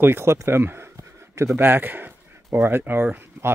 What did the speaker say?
Clip them to the back or off.